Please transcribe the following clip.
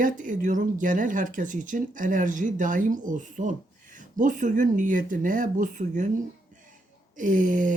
Niyet ediyorum genel herkes için enerji daim olsun. Bu suyun niyetine, bu suyun.